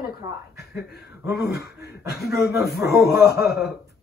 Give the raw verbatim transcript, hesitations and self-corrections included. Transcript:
Gonna cry. I'm, I'm gonna throw up.